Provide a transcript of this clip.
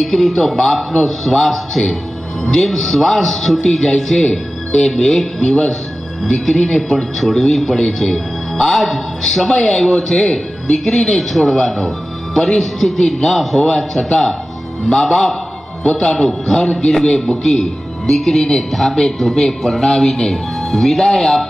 દીકરી તો બાપનો શ્વાસ છે. જેમ શ્વાસ છૂટી જાય છે એમ એક દિવસ દીકરીને પણ છોડવી પડે છે. આજ સમય આવ્યો છે દીકરીને છોડવાનો. પરિસ્થિતિ ન હોવા છતાં મા બાપ પોતાનું ઘર ગીરવે મૂકી દીકરીને ધામે ધૂમે પરણાવીને વિદાય આપ.